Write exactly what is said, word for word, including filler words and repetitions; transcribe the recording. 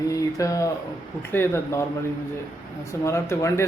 आणि इथं कुठले येतात नॉर्मली? म्हणजे असं मला वाटतं वन डे.